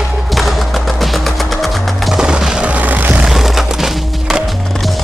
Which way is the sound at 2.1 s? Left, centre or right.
Centre.